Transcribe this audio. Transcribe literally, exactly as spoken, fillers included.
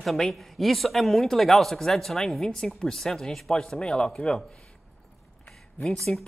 Também. E isso é muito legal. Se eu quiser adicionar em vinte e cinco por cento, a gente pode também, olha lá, quer ver? vinte e cinco.